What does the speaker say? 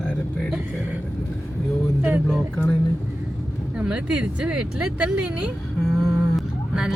പേടിക്കാനാണ്. അയ്യോ, എന്തൊരു ബ്ലോക്കാണ് ഇതിന്. നമ്മൾ തിരിച്ച് വീട്ടിലെത്തണ്ടേ ഇനി. നല്ല.